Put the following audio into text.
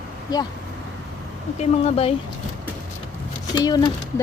Yeah. Okay, mga bay. See you na.